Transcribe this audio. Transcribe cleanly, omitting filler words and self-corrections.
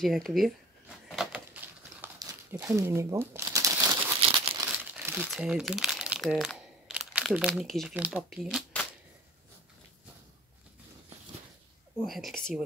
جهة كبير بحال mini botte. خديت هادي، هاد ال bonnet كيجي فيهم بابيون، وهاد الكسيوه.